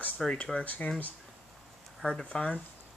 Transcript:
32X games. Hard to find.